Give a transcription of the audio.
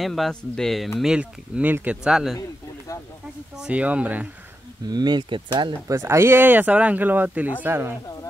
De 1000 quetzales. Sí, hombre, 1000 quetzales. Pues ahí ellas sabrán que lo va a utilizar, ¿no?